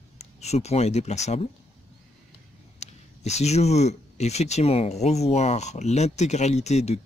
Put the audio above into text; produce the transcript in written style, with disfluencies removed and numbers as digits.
Ce point est déplaçable. Et si je veux effectivement revoir l'intégralité de